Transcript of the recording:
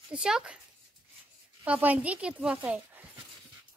Tiesiog pabandykit va taip.